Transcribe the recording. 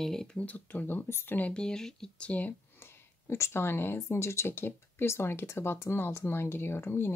İpimi tutturdum. Üstüne 1, 2, 3 tane zincir çekip bir sonraki tığ battının altından giriyorum. Yine.